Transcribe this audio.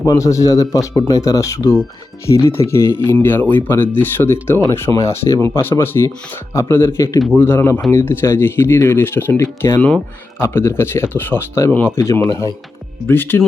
মানুষ আছে যাদের পাসপোর্ট নাই, তারা শুধু হিলি থেকে ইন্ডিয়ার ওই পারের দৃশ্য দেখতেও অনেক সময় আসে। এবং পাশাপাশি আপনাদেরকে একটি ভুল ধারণা ভাঙিয়ে দিতে চাই যে হিলি রেলওয়ে স্টেশনটি কেন আপনাদের কাছে এত সস্তা এবং অকেজো মনে হয়। বৃষ্টির।